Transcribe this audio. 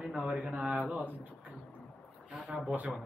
नगरिकन आयो होला, अझ कहाँ कहाँ बस्यो भनेर।